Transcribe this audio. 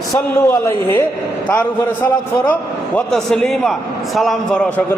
সাল্লু আলাইহি, তার উপরে সালাত ফরো, ওয়া তাসলিমা, সালাম ফরো। সকলে।